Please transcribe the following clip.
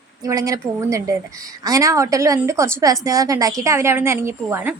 ഇവളിങ്ങനെ പോകുന്നുണ്ട് എന്ന്. അങ്ങനെ ആ ഹോട്ടലിൽ വന്നിട്ട് കുറച്ച് പ്രശ്നങ്ങളൊക്കെ ഉണ്ടാക്കിയിട്ട് അവരവിടെ നിന്ന് ഇറങ്ങി പോവാണ്.